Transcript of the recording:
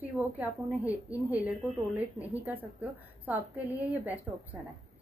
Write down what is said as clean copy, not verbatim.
वो कि आप उन्हें इनहेलर को टॉलरेट नहीं कर सकते हो, तो आपके लिए ये बेस्ट ऑप्शन है।